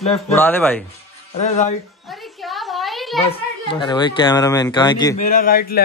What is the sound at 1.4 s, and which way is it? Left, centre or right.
Speech, left.